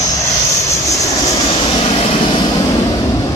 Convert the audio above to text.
(no speech)